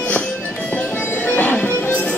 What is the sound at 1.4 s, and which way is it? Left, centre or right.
Music, left.